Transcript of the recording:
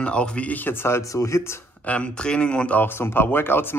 Auch wie ich jetzt halt so HIIT-Training und auch so ein paar Workouts.